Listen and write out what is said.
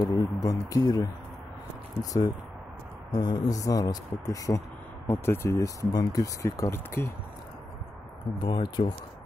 Керують банкіри. Це зараз поки що от ці є банківські картки у багатьох.